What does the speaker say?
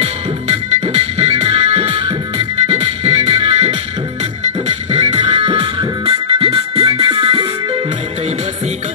माइतै बसी।